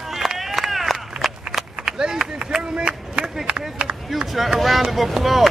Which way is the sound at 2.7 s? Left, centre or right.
Right.